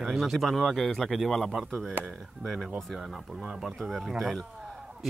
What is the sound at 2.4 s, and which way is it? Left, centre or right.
Speech, centre.